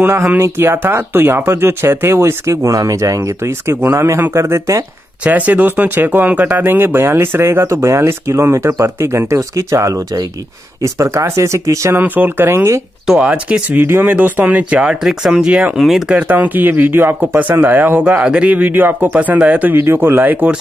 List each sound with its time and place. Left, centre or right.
0.4 s speech: right
5.2 s speech: centre; by 12.0 s right
12.0 s speech: right
13.0 s speech: centre
16.2 s speech: right
19.8 s speech: right